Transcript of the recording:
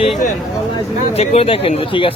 Check করে দেখেন যে ঠিক আছে।